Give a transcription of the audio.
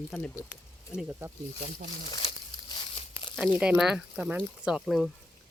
ท่านได้เบิดอันนี้ก็ตัดทิ้งสองสาม อันนี้ได้มาประมาณศอกหนึ่ง